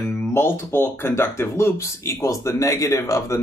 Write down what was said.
Multiple conductive loops equals the negative of the